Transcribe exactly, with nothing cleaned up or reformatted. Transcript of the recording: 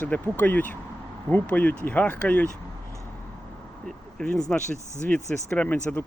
Де пукають, гупають і гахкають. Він, значить, звідси з Кременця до.